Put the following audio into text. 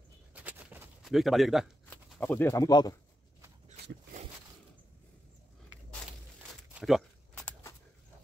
Vê que trabalheira que dá? Pra poder, tá muito alta. Aqui, ó.